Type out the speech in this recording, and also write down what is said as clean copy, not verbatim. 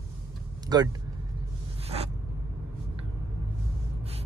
Good.